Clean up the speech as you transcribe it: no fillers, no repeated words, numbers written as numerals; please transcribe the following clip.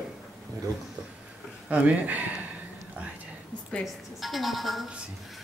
Ами, айде. Успех. Си.